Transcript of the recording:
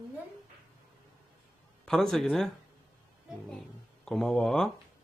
파란색이네. 고마워.